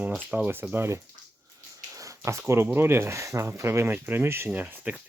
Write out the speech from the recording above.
У нас сталося далі. А скоро бройлер треба вимить приміщення, втекти.